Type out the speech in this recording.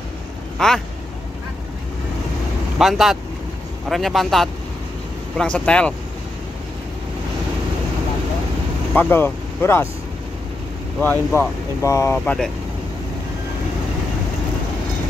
Hah? Bantat. Remnya bantat. Kurang setel. Pagel, beras. Wah, info pade.